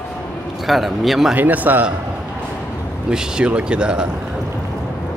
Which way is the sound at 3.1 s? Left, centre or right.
Centre.